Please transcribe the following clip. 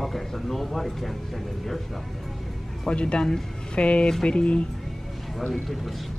Okay, so nobody can send in their stuff. Pode dar febre. Well, if it was